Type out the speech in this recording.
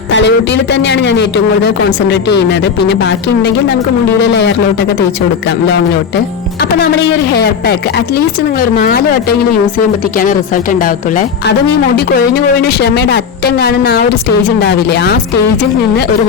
തലയോട്ടിയിൽ തന്നെയാണ് ഞാൻ ഏറ്റവും കൂടുതൽ കോൺസെൻട്രേറ്റ് ചെയ്യുന്നത്. പിന്നെ ബാക്കി ഉണ്ടെങ്കിൽ നമുക്ക് മുടിയുടെ ലെയറിലോട്ടൊക്കെ തേച്ച് കൊടുക്കാം, ലോങ്ങിലോട്ട്. അപ്പൊ നമ്മുടെ ഈ ഒരു hair pack at least നിങ്ങൾ ഒരു 4 വട്ടമെങ്കിലും യൂസ് ചെയ്യുമ്പോഴത്തേക്കാണ് റിസൾട്ട് ഉണ്ടാവത്തുള്ളേ. അതും ഈ മുടി കൊഴിഞ്ഞു കൊഴിഞ്ഞ് ക്ഷമയുടെ അറ്റം കാണുന്ന ആ ഒരു സ്റ്റേജ് ഉണ്ടാവില്ലേ, ആ സ്റ്റേജിൽ നിന്ന് ഒരു